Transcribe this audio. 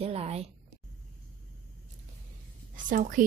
Trở lại. Sau khi.